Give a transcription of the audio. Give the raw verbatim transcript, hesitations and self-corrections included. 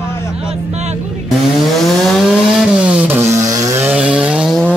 Az már.